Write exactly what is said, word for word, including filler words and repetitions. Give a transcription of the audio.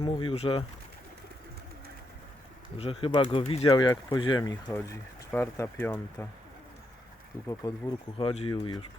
Mówił, że, że chyba go widział, jak po ziemi chodzi. Czwarta, piąta. Tu po podwórku chodził i już.